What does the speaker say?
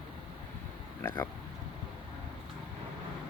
นะครับ